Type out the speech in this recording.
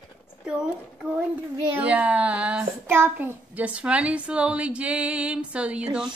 Don't go in the rail. Yeah. Stop it. Just running slowly, James, so you don't.